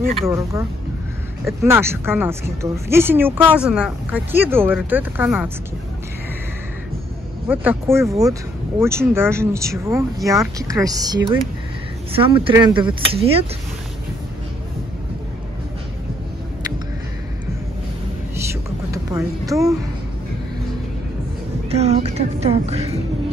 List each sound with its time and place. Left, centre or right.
0.2 s speech: centre
7.4 s speech: centre
18.3 s a sound: centre
21.6 s music: right